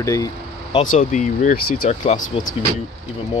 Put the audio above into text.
Also, the rear seats are collapsible to give you even more.